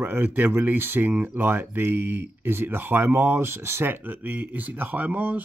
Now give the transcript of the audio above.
They're releasing like the, is it the HIMARS set that the, is it the HIMARS?